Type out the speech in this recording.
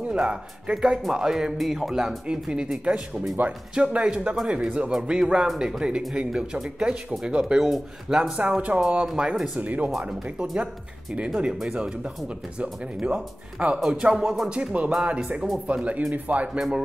Như là cái cách mà AMD họ làm Infinity Cache của mình vậy. Trước đây chúng ta có thể phải dựa vào VRAM để có thể định hình được cho cái cache của cái GPU, làm sao cho máy có thể xử lý đồ họa được một cách tốt nhất. Thì đến thời điểm bây giờ chúng ta không cần phải dựa vào cái này nữa. Ở trong mỗi con chip M3 thì sẽ có một phần là Unified Memory.